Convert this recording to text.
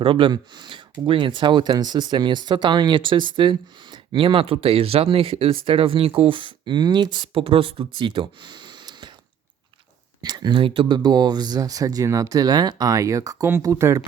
problem. Ogólnie cały ten system jest totalnie czysty. Nie ma tutaj żadnych sterowników, nic, po prostu cito. No i to by było w zasadzie na tyle, a jak komputer